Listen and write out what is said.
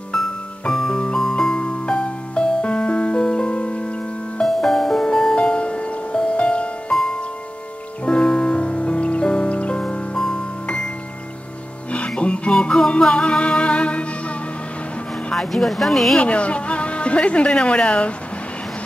Un poco más. Ay, chicos, están divinos. Se parecen re enamorados.